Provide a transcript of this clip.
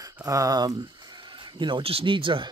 You know, it just needs a